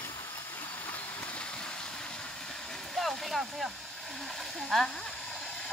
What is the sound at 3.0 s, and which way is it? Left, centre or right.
Speech, centre.